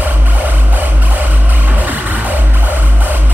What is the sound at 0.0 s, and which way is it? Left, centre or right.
Music, right.